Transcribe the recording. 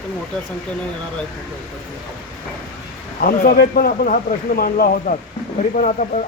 मोठ्या संख्येने येणार आहेत लोक उपस्थित. आमसभेत पण आपण हा प्रश्न मांडला होता, तरी पण आता.